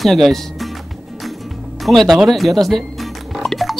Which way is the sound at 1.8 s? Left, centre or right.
Centre.